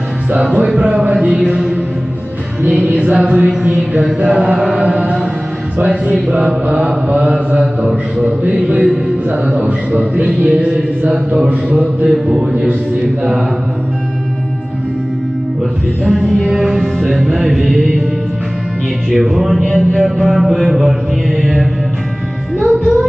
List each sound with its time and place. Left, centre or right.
0.7 s a man's voice: centre
2.7 s mantra: right
3.4 s a man's voice: centre
4.2 s mantra: right
8.8 s a man's voice: centre
10.4 s music: right
11.0 s mantra: right
12.1 s a man's voice: centre
16.1 s a man's voice: centre
16.5 s mantra: centre
19.0 s mantra: centre
22.6 s music: centre